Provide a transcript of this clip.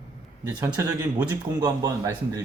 이제 전체적인 모집 공고 한번 말씀드릴게요.